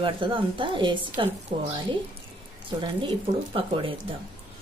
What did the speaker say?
పడుతుందో అంతా వేసి కలుపుకోవాలి. చూడండి, ఇప్పుడు పకోడీ వేద్దాం.